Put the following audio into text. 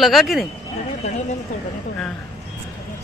लगा कि नहीं? हाँ।